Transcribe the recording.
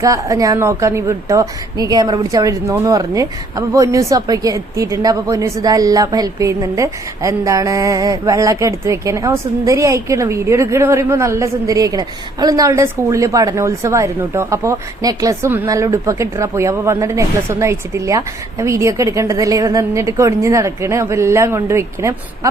ഞാൻ നോക്കാം, നീ വിട്ടോ, നീ ക്യാമറ പിടിച്ച് അവിടെ ഇരുന്നോന്ന് പറഞ്ഞ്. അപ്പോൾ പൊന്നൂസ് അപ്പോഴേക്ക് എത്തിയിട്ടുണ്ട്. അപ്പോൾ പൊന്നൂസ് ഇതെല്ലാം ഹെൽപ്പ് ചെയ്യുന്നുണ്ട്. എന്താണ് വെള്ളമൊക്കെ എടുത്ത് വെക്കാൻ. ഓ സുന്ദരി ആയിക്കണം, വീഡിയോ എടുക്കണ പറയുമ്പോൾ നല്ല സുന്ദരി ആയിക്കണം. അവൾ അവളുടെ സ്കൂളിൽ പഠനോത്സവമായിരുന്നു കേട്ടോ. അപ്പോൾ നെക്ലസും നല്ല ഉടുപ്പൊക്കെ ഇട്ടിട്ടാ പോയി. അപ്പോൾ വന്നിട്ട് നെക്ലസ് ഒന്നും അഴിച്ചിട്ടില്ല, വീഡിയോ ഒക്കെ എടുക്കേണ്ടതല്ലേ എന്ന് പറഞ്ഞിട്ട് കൊടിഞ്ഞ് നടക്കണ്. അപ്പോൾ എല്ലാം കൊണ്ട് വെക്കണം.